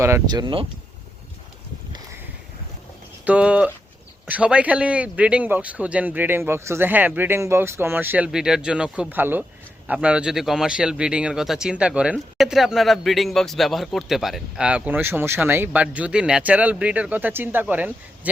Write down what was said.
করার জন্য। তো সবাই খালি ব্রিডিং বক্স খোঁজেন, ব্রিডিং বক্স খোঁজেন। হ্যাঁ, breeding box commercial ব্রিডের জন্য খুব ভালো। আপনারা যদি কমার্শিয়াল ব্রিডিংয়ের কথা চিন্তা করেন, সেক্ষেত্রে আপনারা ব্রিডিং বক্স ব্যবহার করতে পারেন, কোনো সমস্যা নাই। বাট যদি ন্যাচারাল ব্রিডের কথা চিন্তা করেন যে